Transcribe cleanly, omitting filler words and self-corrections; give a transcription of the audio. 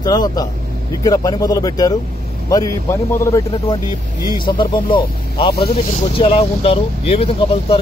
తర్వాత ఇక్కడ పని మొదలు పెట్టారు. మరి ఈ పని మొదలు పెట్టినటువంటి ఈ సందర్భంలో ఆ ప్రజలు ఇక్కడికి వచ్చి ఎలా ఉంటారు, ఏ విధంగా బతుకుతారు?